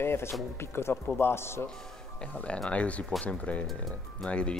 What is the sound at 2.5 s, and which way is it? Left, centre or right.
A man's voice, centre.